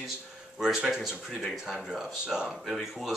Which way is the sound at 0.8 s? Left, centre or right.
Centre.